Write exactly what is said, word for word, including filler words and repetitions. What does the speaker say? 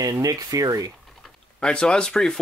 And Nick Fury. Alright, so I was pretty